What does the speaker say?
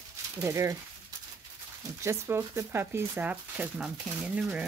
Litter. I just woke the puppies up because Mom came in the room.